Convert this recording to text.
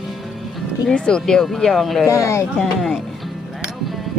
นี่สูตรเดียวพี่ยองเลย ใช่ใช่